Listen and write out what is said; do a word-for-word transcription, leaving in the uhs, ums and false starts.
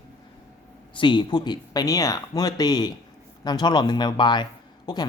สี่พูดผิดไปเนี่ย เมื่อตีนำช่องหลอมหนึ่งใบมาบายคู่แข่ง